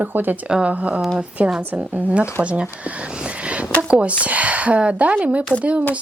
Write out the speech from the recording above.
Приходять фінанси, надходження. Так ось, далі ми подивимося.